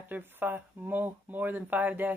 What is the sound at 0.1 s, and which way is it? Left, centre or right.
Speech, right.